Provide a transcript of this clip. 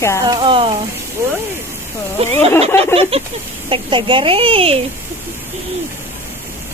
Ka. Oo. Uy. Oo. Tagtagari.